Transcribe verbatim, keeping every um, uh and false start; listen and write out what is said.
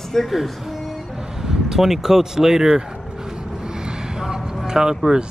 Stickers. twenty coats later, caliper is